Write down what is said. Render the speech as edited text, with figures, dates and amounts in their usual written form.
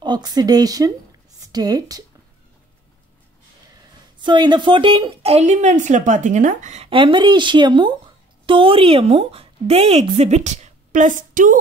Oxidation state. So இந்த 14 எலிமெண்ட்ஸில் பார்த்தீங்கன்னா அமெரிஷியமும் தோரியமும் they exhibit +2.